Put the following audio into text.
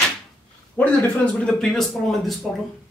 What is the difference between the previous problem and this problem?